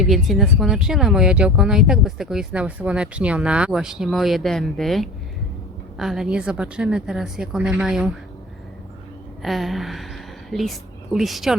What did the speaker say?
Więcej nasłoneczniona moja działka, ona i tak bez tego jest nasłoneczniona. Właśnie moje dęby. Ale nie zobaczymy teraz, jak one mają uliścione.